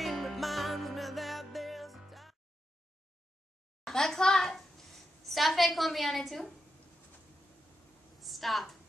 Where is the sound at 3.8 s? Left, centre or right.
Centre.